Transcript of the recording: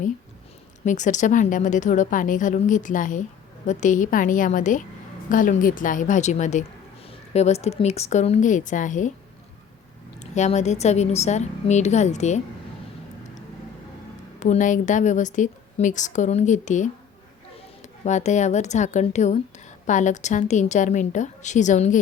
मिक्सरच्या भांड्यामध्ये थोडं पाणी घालून घेतलं आहे व तेही पाणी यामध्ये घालून घेतलं आहे. भाजीमध्ये व्यवस्थित मिक्स करून घ्यायचं आहे. यामध्ये चवीनुसार मीठ घालते. पुन्हा एकदा व्यवस्थित मिक्स करून घेते व आता यावर झाकण ठेवून पालक छान 3-4 मिनटं शिजवून घ्यायचं.